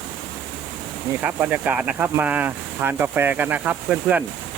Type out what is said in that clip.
นี่ครับบรรยากาศนะครับมาทานกาแฟกันนะครับ เพื่อนๆ